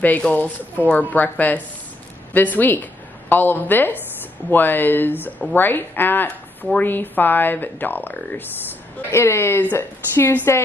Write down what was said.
Bagels for breakfast this week. All of this was right at $45. It is Tuesday.